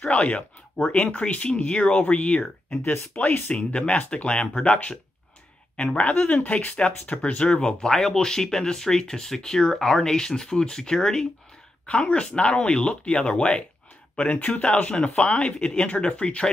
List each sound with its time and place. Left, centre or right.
0.0 s speech: left
5.8 s speech: left
7.8 s speech: centre
11.8 s speech: left